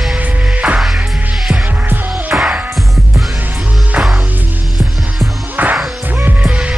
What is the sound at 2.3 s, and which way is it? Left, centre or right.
Music, centre.